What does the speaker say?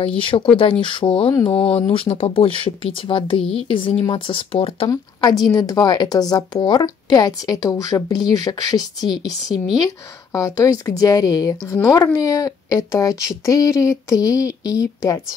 Еще куда ни шло, но нужно побольше пить воды и заниматься спортом. 1 и 2 – это запор, 5 – это уже ближе к 6 и 7, то есть к диарее. В норме это 4, 3 и 5.